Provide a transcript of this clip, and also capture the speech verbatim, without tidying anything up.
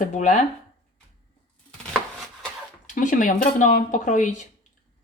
Cebulę. Musimy ją drobno pokroić.